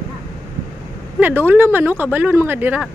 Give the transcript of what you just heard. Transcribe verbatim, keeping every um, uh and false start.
Na dool naman no, kabalon mga dira.